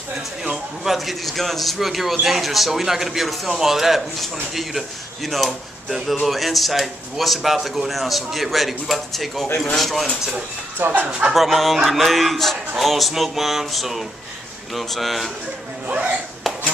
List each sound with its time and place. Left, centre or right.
0.4 s a man's voice: centre
11.1 s speech: right
11.3 s a man's voice: centre
15.9 s speech: right
16.5 s a sound: centre